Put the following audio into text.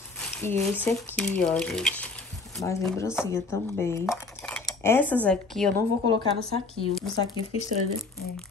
E esse aqui, ó, gente. Mais lembrancinha também. Essas aqui eu não vou colocar no saquinho. No saquinho fica estranho, né? É.